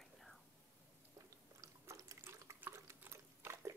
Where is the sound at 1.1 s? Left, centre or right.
Right.